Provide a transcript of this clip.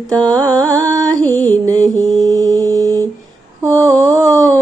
ही नहीं हो।